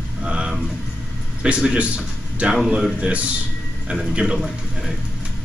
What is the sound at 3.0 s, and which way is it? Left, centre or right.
Speech, centre.